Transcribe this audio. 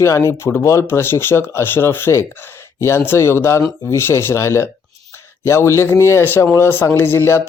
आणि फुटबॉल प्रशिक्षक अशरफ शेख यांचं योगदान विशेष राहिलं. या उल्लेखनीय यशामुळं सांगली जिल्ह्यात.